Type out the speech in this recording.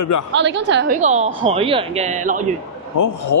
去邊啊？我哋今次係去呢個海洋嘅樂園。好，海。